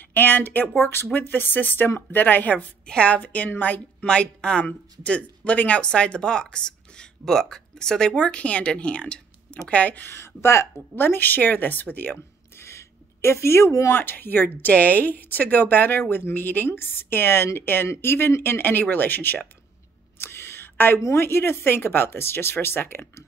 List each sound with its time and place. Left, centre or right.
0.0 s a woman's voice: left
4.1 s a woman's voice: centre
10.1 s speech: left
13.9 s a woman's voice: left
20.2 s a sound: left
21.0 s speech: left